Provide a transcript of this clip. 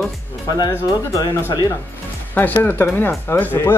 Me faltan esos dos que todavía no salieron. Ah, ya los terminás. A ver, ¿se puede?